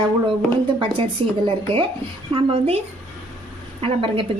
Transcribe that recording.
உளுந்து பச்சரிசி இதில் இருக்குது. நம்ம வந்து நல்லா பாருங்கள், இப்போ.